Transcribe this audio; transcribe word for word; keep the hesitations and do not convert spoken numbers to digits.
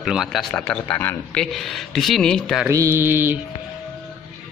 Belum ada starter tangan. Oke, di sini dari.